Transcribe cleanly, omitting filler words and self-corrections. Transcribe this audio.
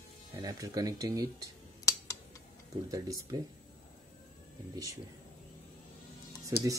And after connecting it, put the display in this way. So this